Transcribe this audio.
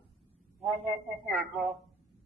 Wọ́n wó pópó ẹ̀ lọ.